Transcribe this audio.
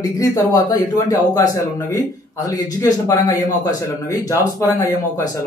Degree తర్వాత ఎటువంటి అవకాశాలు ఉన్నవి, అసలు ఎడ్యుకేషన్ పరంగా ఏం అవకాశాలు ఉన్నవి, జాబ్స్ పరంగా ఏం అవకాశాలు.